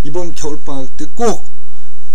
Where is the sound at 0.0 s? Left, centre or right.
Centre.